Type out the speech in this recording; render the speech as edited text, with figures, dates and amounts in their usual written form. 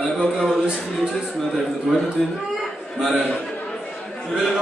We hebben ook wel wat rustige liedjes, maar dat hoort natuurlijk. Maar we willen.